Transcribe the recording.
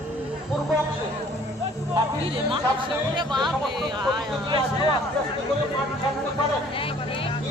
পূর্ব অংশে। কি রে মানুষ, ওরে বাপ রে, আয়, আয়। আস্তে আস্তে করে মাঠ ছাড়তে পারেন।